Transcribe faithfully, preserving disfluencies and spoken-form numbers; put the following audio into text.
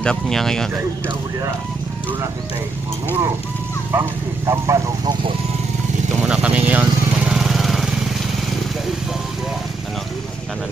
Daphnia ngayon. Dito muna kami ngayon sa mga ano, kanan.